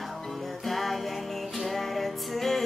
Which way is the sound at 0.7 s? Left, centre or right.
Centre.